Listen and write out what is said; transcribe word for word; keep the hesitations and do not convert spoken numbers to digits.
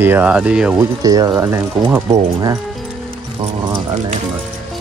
Thì đi quý kia anh em cũng hơi buồn ha. Ờ, anh em.